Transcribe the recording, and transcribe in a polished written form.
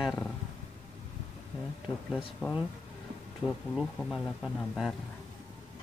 Ya, 12 volt 20,8 ampere.